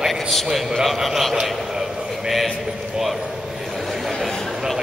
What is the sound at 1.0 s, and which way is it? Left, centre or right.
Speech, centre.